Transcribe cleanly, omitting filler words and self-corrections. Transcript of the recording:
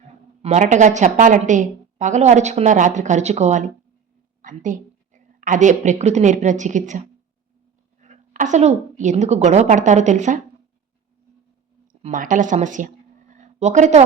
మొరటగా చెప్పాలంటే పగలు అరుచుకున్న రాత్రి కరుచుకోవాలి, అంతే. అదే ప్రకృతి నేర్పిన చికిత్స. అసలు ఎందుకు గొడవ పడతారో తెలుసా? మాటల సమస్య. ఒకరితో.